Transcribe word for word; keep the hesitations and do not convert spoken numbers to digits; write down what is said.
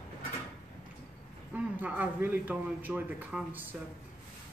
Mm, I really don't enjoy the concept.